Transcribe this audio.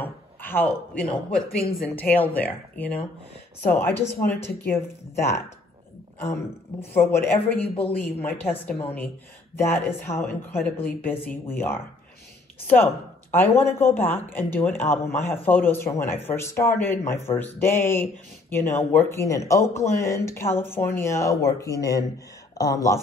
How, you know, what things entail there, you know? So I just wanted to give that, for whatever you believe, my testimony, that is how incredibly busy we are. So I want to go back and do an album. I have photos from when I first started, my first day, you know, working in Oakland, California, working in Los